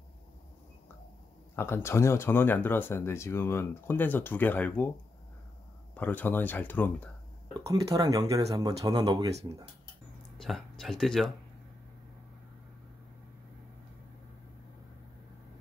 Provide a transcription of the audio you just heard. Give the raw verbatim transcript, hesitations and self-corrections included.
아까 전혀 전원이 안 들어왔었는데 지금은 콘덴서 두 개 갈고 바로 전원이 잘 들어옵니다. 컴퓨터랑 연결해서 한번 전원 넣어 보겠습니다. 자, 잘 뜨죠?